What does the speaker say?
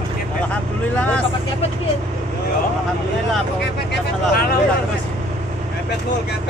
Alhamdulillah, Mas. Alhamdulillah. Alhamdulillah terus. Kepet mul, kepet.